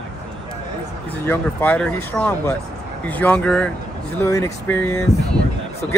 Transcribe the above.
He's a younger fighter. He's strong, but he's younger. He's a little inexperienced. So get